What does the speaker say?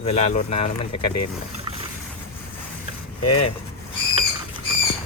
เวลารดน้ำแล้วมันจะกระเด็น โอเค